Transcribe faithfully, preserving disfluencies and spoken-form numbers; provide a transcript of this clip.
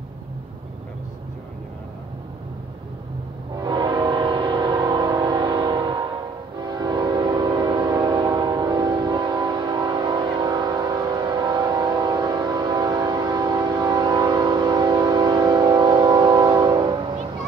Harus jalan-jalan.